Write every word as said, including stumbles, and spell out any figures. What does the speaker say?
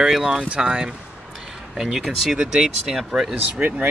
Very long time. And you can see the date stamp right, is written right.